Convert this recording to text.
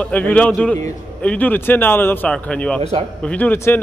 If you don't do the, if you do the $10, I'm sorry, cutting you off. That's all right. If you do the $10.